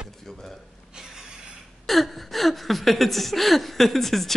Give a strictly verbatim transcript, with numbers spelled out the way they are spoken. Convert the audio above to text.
I feel that. It's, this is.